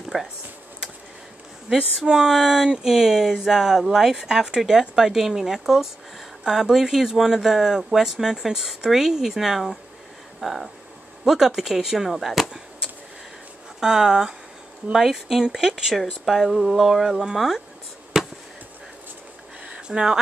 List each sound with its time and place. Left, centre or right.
0.1 s speech: centre
1.7 s speech: centre
13.7 s speech: centre
16.3 s speech: centre
19.6 s a sound: right